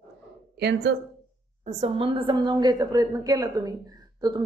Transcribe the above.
यांचं संबंध समजावून घ्यायचा प्रयत्न केला तुम्ही तर.